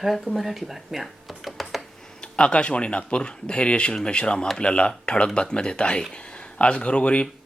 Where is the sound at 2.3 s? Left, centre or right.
Left.